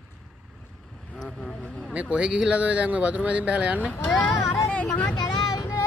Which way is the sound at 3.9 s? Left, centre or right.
Left.